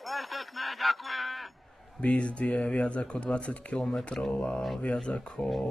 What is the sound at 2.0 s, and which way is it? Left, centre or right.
Speech, left.